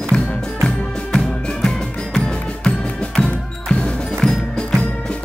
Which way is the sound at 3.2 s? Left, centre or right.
Centre.